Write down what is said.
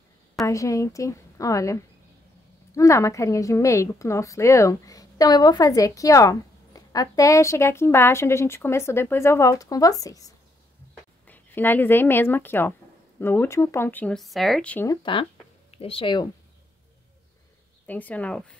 Ai, gente, olha, não dá uma carinha de meigo pro nosso leão? Então, eu vou fazer aqui, ó, até chegar aqui embaixo, onde a gente começou, depois eu volto com vocês. Finalizei mesmo aqui, ó, no último pontinho certinho, tá? Deixa eu tensionar o